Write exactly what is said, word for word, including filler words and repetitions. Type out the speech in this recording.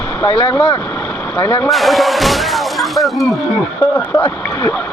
ไหลแรงมาก ไหลแรงมากโอ้ยชนชนตึ้ม